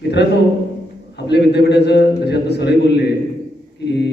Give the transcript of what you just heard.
मित्रांनो, आपल्या विद्यापीठाचं जसे आता सरही बोलले की.